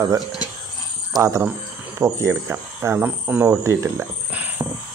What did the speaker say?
അത് പാത്രം പൊക്കിയെടുക്കാം, കാരണം ഒന്നും ഒട്ടിയിട്ടില്ല.